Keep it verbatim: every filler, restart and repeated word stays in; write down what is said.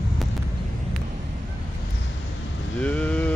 Yeah.